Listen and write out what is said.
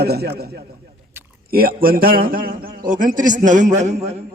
હતા. એ બંધારણ 29 નવેમ્બર.